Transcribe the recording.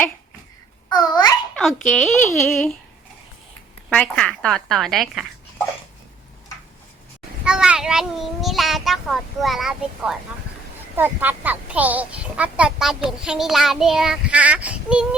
โอ้ย โอเค ไปค่ะ ต่อต่อได้ค่ะ สวัสดีวันนี้มิลาจะขอตัวลาไปก่อนนะคะกดตัดต่อเครับตดตาเด่นให้มิลาด้วยนะคะนี่